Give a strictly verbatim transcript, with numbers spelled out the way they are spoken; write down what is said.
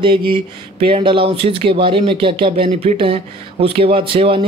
देगी, पे and allowances के बारे में क्या क्या बेनिफिट हैं, उसके बाद सेवा।